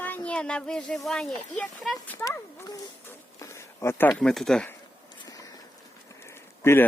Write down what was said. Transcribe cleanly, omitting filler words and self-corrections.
На виживання. І якраз так близько. Отак ми тут біля.